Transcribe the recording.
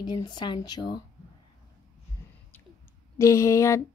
Jadon Sancho. De Gea.